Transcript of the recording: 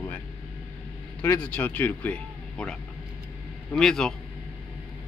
お前。とりあえずチャオチュール食え。ほら。うめえぞ。